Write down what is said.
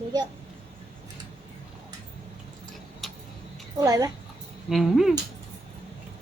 เยอะ อร่อยไหม อืม